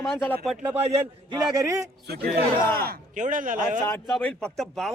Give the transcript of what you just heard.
माणसाला पटलं पाहिजे. दिल्या घरी. केवढ्या झाला? हा 60चा बैल फक्त 52.